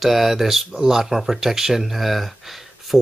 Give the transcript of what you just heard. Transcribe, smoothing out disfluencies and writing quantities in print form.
There's a lot more protection for.